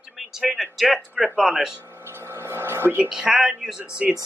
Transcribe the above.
To maintain a death grip on it, but you can use it. See, it's